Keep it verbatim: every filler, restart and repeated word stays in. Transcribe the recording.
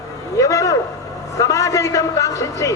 ఎవరు సమాజ హితం కాంక్షించి.